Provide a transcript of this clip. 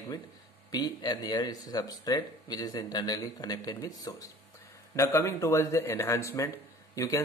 With P, and here is a substrate which is internally connected with source. Now coming towards the enhancement, you can